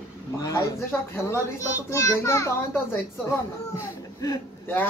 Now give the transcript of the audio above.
ভাই যেসব খেলনা দিস তা তো তুমি দেখলে তো আমার তো যাইছো না।